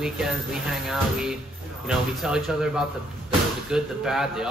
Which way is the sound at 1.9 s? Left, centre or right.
Centre.